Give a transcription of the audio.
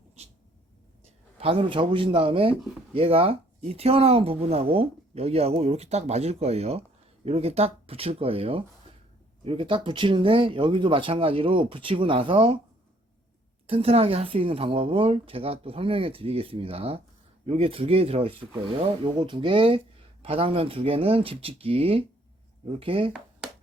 반으로 접으신 다음에 얘가 이 튀어나온 부분하고 여기하고 이렇게 딱 맞을 거예요. 이렇게 딱 붙일 거예요. 이렇게 딱 붙이는데 여기도 마찬가지로 붙이고 나서 튼튼하게 할 수 있는 방법을 제가 또 설명해 드리겠습니다. 요게 두 개 들어 있을 거예요. 요거 두 개, 바닥면 두 개는 집짓기. 이렇게.